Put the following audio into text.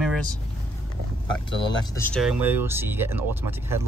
Mirrors. Back to the left of the steering wheel, you'll see you get an automatic headlight.